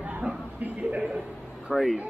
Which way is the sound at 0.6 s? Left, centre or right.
Right.